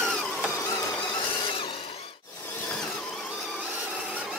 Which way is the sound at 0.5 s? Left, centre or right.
Left.